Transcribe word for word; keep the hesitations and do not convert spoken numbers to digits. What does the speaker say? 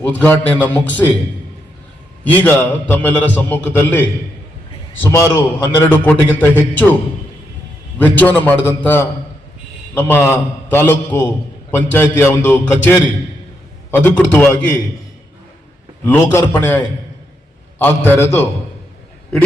ಉದ್ಘಾಟನೆಯನ್ನು ಮುಗಿಸಿ ಈಗ ತಮ್ಮೆಲ್ಲರ ಸಮ್ಮುಖದಲ್ಲಿ ಸುಮಾರು ಹನ್ನೆರಡು ಕೋಟಿಗಿಂತ ಹೆಚ್ಚು ವೆಚ್ಚವನ್ನು ಮಾಡಿದಂಥ ನಮ್ಮ ತಾಲೂಕು ಪಂಚಾಯಿತಿಯ ಒಂದು ಕಚೇರಿ ಅಧಿಕೃತವಾಗಿ ಲೋಕಾರ್ಪಣೆ ಆಗ್ತಾ ಇರೋದು. ಇಡೀ.